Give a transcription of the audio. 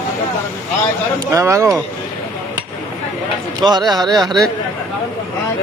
হ্যাঁ ভাঙো। ও আরে আরে আরে।